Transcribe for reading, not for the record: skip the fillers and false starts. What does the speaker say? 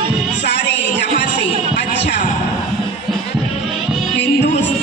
सारे जहां से अच्छा हिंदुस्तान।